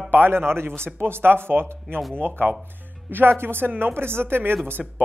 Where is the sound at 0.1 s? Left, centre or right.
Right.